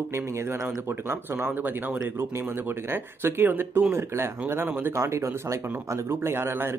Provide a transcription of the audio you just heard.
Name நீங்கள் எது வேணால் வந்து போட்டுக்கலாம். ஸோ நான் வந்து பார்த்தீங்கன்னா ஒரு குரூப் நேம் வந்து போட்டுக்கிறேன். ஸோ கீழே வந்து டூன்னு இருக்குல்ல, அங்கே தான் நம்ம வந்து கான்டாக்ட் வந்து செலக்ட் பண்ணணும். அந்த குரூப்பில் யாரெல்லாம்.